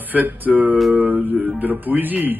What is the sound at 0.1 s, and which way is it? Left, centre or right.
Speech, right.